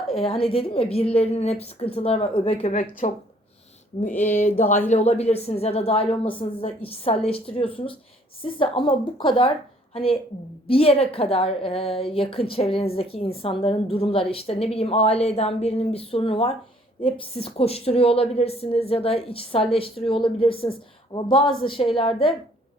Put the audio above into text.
Hani dedim ya, birilerinin hep sıkıntıları var, öbek öbek çok dahil olabilirsiniz ya da dahil olmasınız da içselleştiriyorsunuz. Siz de ama bu kadar hani bir yere kadar yakın çevrenizdeki insanların durumları, işte ne bileyim aileden birinin bir sorunu var. Hep siz koşturuyor olabilirsiniz ya da içselleştiriyor olabilirsiniz. Ama bazı şeylerde